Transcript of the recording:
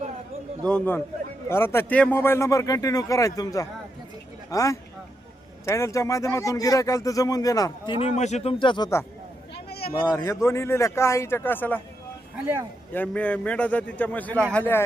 दोन दोन. तर आता ते mobile number continue करायचा तुमचा. हा, चॅनलच्या माध्यमातून गिरायकाला तर जमून देणार. तिन्ही म्हशी तुमच्याच होता. बर, हे दोन्ही लिहिल्या का हिच्या कासाला? या मेंढा जातीच्या म्हशीला हाल्या.